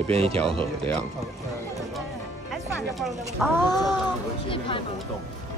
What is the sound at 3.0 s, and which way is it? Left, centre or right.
Speech, centre.